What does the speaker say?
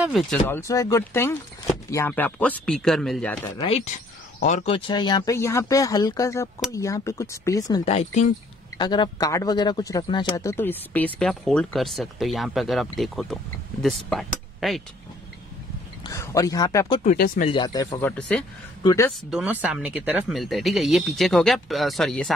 Which is also a good thing. यहाँ पे आपको स्पीकर मिल जाता है, राइट। और कुछ है यहाँ पे, यहाँ पे हल्का सा आपको यहाँ पे कुछ स्पेस मिलता है। I think अगर आप कार्ड वगैरह कुछ रखना चाहते हो तो इस स्पेस पे आप होल्ड कर सकते हो। यहाँ पे अगर आप देखो तो this part, right. और यहाँ पे आपको ट्विटर्स मिल जाता है, फॉरगॉट टू से, ट्विटर्स दोनों सामने की तरफ मिलते हैं, ठीक है। ये पीछे का हो गया, सॉरी ये।